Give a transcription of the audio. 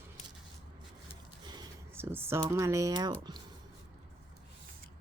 สูตรสองมาแล้ว